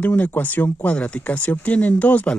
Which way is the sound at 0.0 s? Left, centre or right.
Left.